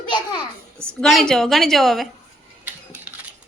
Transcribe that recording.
રૂપિયા થયા. ગણી જવો, ગણી જવો હવે.